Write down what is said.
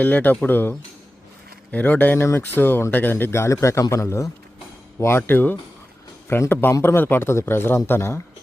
వెళ్ళేటప్పుడు ఏరోడైనమిక్స్ ఉంటాయి కదండి, గాలి ప్రకంపనలు, వాటి ఫ్రంట్ బంపర్ మీద పడుతుంది ప్రెజర్ అంతానా.